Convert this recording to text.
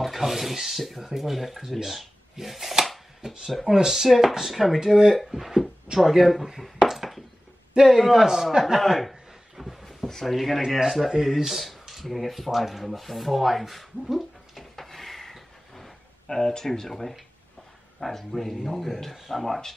Covers at least 6, I think, won't it? Because it's yeah. So on a 6, can we do it? Try again. There he does. Oh, no. So you're going to get. So that is. You're going to get 5 of them, I think. 5. 2s it'll be. That is really not good. That might just